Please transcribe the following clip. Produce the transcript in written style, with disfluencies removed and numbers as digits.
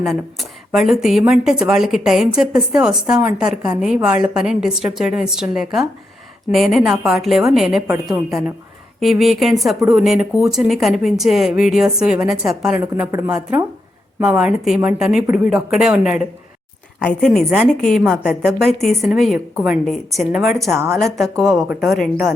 వాళ్ళు తీయమంటే వాళ్ళకి టైం చెప్పిస్తే వస్తామంటారు, కానీ వాళ్ళ పనిని డిస్టర్బ్ చేయడం ఇష్టం లేక నేనే నా పాటలేవో నేనే పడుతూ ఉంటాను. ఈ వీకెండ్స్ అప్పుడు నేను కూర్చుని కనిపించే వీడియోస్ ఏమైనా చెప్పాలనుకున్నప్పుడు మాత్రం మా వాడిని తీయమంటాను. ఇప్పుడు వీడు ఒక్కడే ఉన్నాడు. అయితే నిజానికి మా పెద్దబ్బాయి తీసినవే ఎక్కువండి, చిన్నవాడు చాలా తక్కువ, ఒకటో రెండో.